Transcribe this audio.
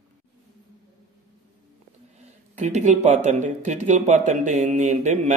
critical path అంటే ఏంటి అంటే